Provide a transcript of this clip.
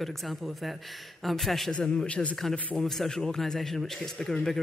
Good example of that. Fascism, which is a kind of form of social organization which gets bigger and bigger.